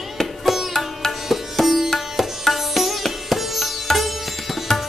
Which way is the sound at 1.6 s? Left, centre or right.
Centre.